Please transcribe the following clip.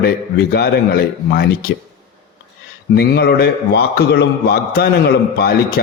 വികാരങ്ങളെ മാനിക്കും. നിങ്ങളുടെ വാക്കുകളും വാഗ്ദാനങ്ങളും പാലിക്കാൻ.